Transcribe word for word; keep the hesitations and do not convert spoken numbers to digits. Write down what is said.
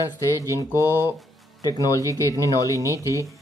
थे जिनको टेक्नोलॉजी की इतनी नॉलेज नहीं थी।